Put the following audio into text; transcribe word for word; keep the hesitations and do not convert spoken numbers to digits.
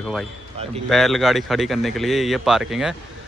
देखो भाई बैलगाड़ी खड़ी करने के लिए ये पार्किंग है।